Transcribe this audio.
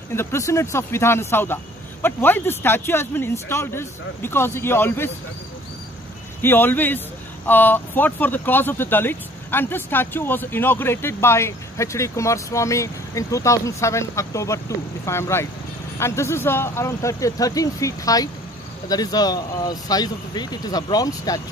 In the precincts of Vidhana Soudha. But why this statue has been installed is because he always fought for the cause of the Dalits, and this statue was inaugurated by H.D. Kumaraswamy in 2007, October 2, if I am right. And this is around 13 feet height. That is the size of the feet. It is a bronze statue.